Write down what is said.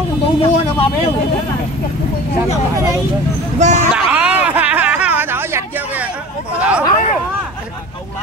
Tôi mua rồi mà béo. Đỏ, đỏ dành cho kìa. Đỏ.